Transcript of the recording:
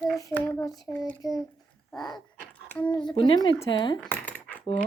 Suya batırdı. Bak. Bu ne Mete? Bu.